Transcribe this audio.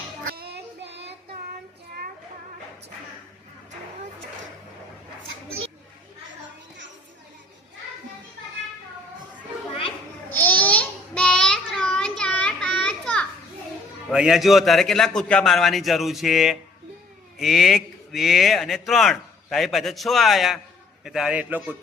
1, 2, 3, 4, 5, 6. 1, 2, 3, 4, 5, 6. હવે અહીંયા જુઓ, તારે કેટલા કૂદકા મારવાની જરૂર છે? એક, બે અને ત્રણ. તારી પાસે છ આયા, તારે એટલો કૂદકો.